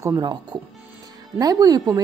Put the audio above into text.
Roku. Najbolje.